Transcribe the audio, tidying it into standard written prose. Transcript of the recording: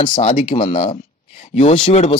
സാധിക്കുമെന്ന് യോശുവയുടെ.